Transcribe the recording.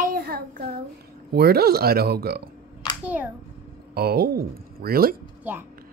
Idaho go? Where does Idaho go? Here. Oh, really? Yeah.